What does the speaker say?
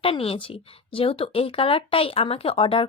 নিয়েছি, যেহেতু এই কালারটাই আমাকে অর্ডার।